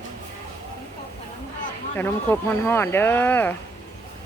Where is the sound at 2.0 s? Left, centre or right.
Centre.